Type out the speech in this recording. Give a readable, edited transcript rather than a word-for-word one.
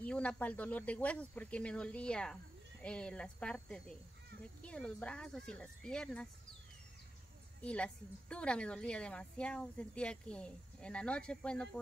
Y una para el dolor de huesos porque me dolía las partes de aquí, de los brazos y las piernas. Y la cintura me dolía demasiado. Sentía que en la noche pues no podía.